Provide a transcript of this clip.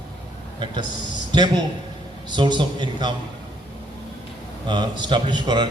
একটা stable source of income establish করার।